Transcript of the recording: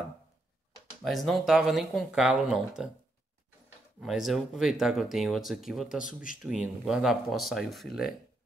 Mas não tava nem com calo não, tá? Mas eu vou aproveitar que eu tenho outros aqui, vou estar substituindo. Guarda-pó saiu o filé.